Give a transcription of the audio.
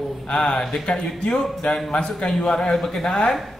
Dekat YouTube dan masukkan URL berkenaan.